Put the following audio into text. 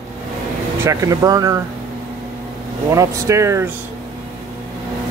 Checking the burner. Going upstairs.